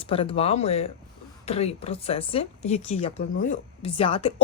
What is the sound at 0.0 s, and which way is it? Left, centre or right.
A woman's voice, centre.